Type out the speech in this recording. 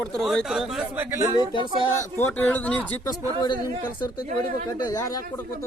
ಕೊಡ್ತಾರೆ ರೈತರು. ಇಲ್ಲಿ ಕೆಲಸ ಫೋಟೋ ಹಿಡಿದು ನೀವು GPS photo ಹೊಡಿಯೋದು ನಿಮ್ ಕೆಲಸ ಇರ್ತೈತಿ, ಹೊಡಿಬೇಕು. ಅಡ್ಡೆ ಯಾರು ಯಾಕೆ ಕೊಡಕ್.